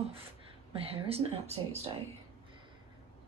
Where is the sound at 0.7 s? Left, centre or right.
Centre.